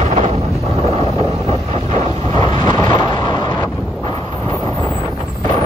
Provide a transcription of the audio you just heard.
(no speech)